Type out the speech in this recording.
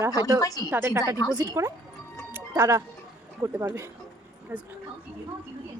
হয়তো তাদের টাকা ডিপোজিট করে তারা করতে পারবে কাজগুলো।